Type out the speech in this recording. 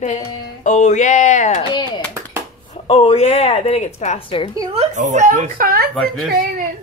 Oh yeah. Yeah. Oh yeah. Then it gets faster. He looks so concentrated.